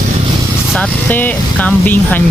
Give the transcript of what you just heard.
Sate kambing.